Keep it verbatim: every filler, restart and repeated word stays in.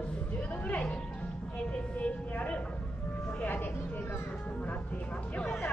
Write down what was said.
じゅうどぐらいに設定してあるお部屋で生活をしてもらっています。よかったら。